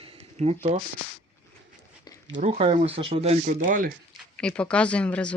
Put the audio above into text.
Ну так. Рухаємося швиденько далі. І показуємо результат.